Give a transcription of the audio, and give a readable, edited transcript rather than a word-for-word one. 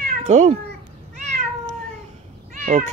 Go. Okay.